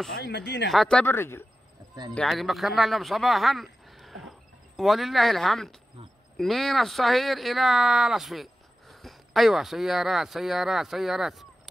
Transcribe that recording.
مدينة. حتى بالرجل. يعني بكرنا لهم صباحا ولله الحمد من الصهير إلى الأصفي. أيوة، سيارات سيارات سيارات.